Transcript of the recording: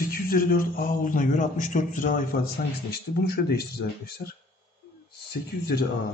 8 üzeri 4 a olduğuna göre 64 üzeri a ifadesi hangisine eşittir? Bunu şöyle değiştireceğiz arkadaşlar. 8 üzeri a.